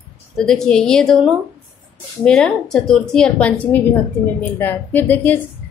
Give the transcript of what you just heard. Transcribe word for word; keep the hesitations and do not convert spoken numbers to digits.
तो देखिए ये दोनों मेरा चतुर्थी और पंचमी विभक्ति में मिल रहा है। फिर देखिए।